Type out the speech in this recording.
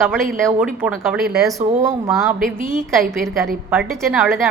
கவலையில் ஓடி போன கவலையில் சோகமாக அப்படியே வீக் ஆகி போயிருக்காரு. படிச்சேன்னு அவ்வளோதான்.